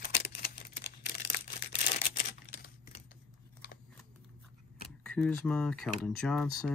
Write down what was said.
Kuzma, Keldon Johnson.